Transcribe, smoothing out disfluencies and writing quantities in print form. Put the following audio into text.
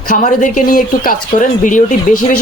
খামারিদেরকে নিয়ে একটু কাজ করেন, ভিডিওটি বেশি বেশি।